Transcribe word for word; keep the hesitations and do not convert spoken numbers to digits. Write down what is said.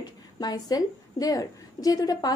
Myself there. যেহেতু এটা।